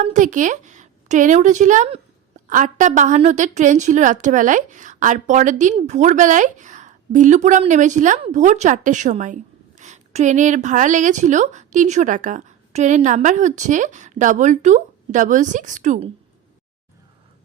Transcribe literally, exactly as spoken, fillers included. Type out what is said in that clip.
থেকে ট্রেনে উঠেছিলাম আটটা বাহান্নতে, ট্রেন ছিল রাত্রেবেলায়। আর পরের দিন ভোরবেলায় ভিল্লুপুরম নেমেছিলাম ভোর চারটের সময়। ট্রেনের ভাড়া লেগেছিল তিনশো টাকা। ট্রেনের নাম্বার হচ্ছে double two double six two.